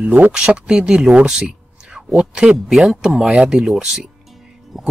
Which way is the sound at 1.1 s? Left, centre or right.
Centre.